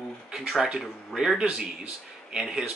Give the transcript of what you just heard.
Contracted a rare disease, and his